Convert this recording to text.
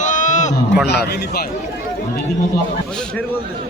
Corner. রীতিমতো।